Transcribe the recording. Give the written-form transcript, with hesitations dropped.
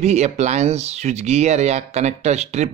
भी appliance, switch gear या connector strip.